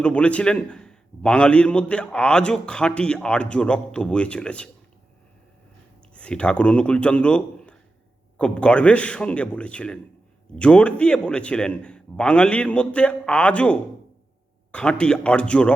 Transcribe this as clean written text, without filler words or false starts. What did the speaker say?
বলেছিলেন, বাঙালির মধ্যে আজও খাঁটি আর্য রক্ত বয়ে চলেছে। শ্রী ঠাকুর অনুকূলচন্দ্র খুব গর্বের সঙ্গে বলেছিলেন, জোর দিয়ে বলেছিলেন, বাঙালির মধ্যে আজও খাঁটি আর্য।